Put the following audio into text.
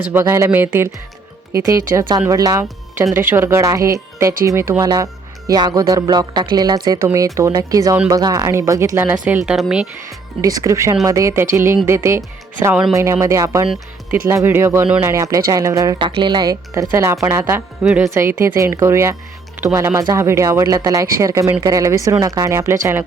बघायला मिळतील. इथे चांदवडला चंद्रेश्वर गड आहे, त्याची मी तुम्हाला या अगोदर ब्लॉग टाकलेलाच आहे, तुम्ही तो नक्की जाऊन बघा आणि बघितला नसेल तर मी डिस्क्रिप्शनमध्ये त्याची लिंक देते. श्रावण महिन्यामध्ये आपण तिथला व्हिडिओ बनवून आणि आपल्या चॅनलवर टाकलेला आहे. तर चला, आपण आता व्हिडिओचा इथेच एंड करूया. तुम्हाला माझा हा व्हिडिओ आवडला तर like, share, comment करायला विसरू नका आणि आपल्या चॅनल.